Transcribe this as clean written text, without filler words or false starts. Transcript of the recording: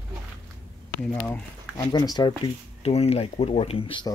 You know, I'm gonna start doing like woodworking stuff.